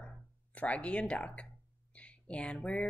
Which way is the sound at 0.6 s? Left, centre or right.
Left.